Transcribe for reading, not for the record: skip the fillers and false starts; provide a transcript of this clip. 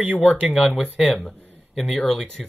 You working on with him in the early